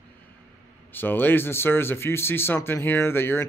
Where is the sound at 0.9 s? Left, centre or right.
Left.